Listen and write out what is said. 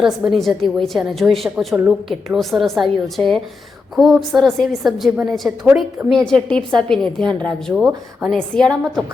સરસ બની જતી હોય છે અને જોઈ શકો છો, લુક કેટલો સરસ આવ્યો છે. ખૂબ સરસ એવી સબ્જી બને છે. થોડીક મેં જે ટિપ્સ આપીને ધ્યાન રાખજો અને શિયાળામાં તો.